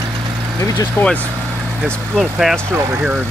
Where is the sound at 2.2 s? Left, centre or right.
Centre.